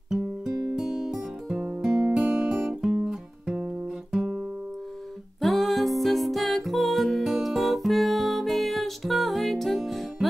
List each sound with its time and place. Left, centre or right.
0.7 s music: centre
1.5 s music: centre
1.8 s music: centre
5.4 s music: centre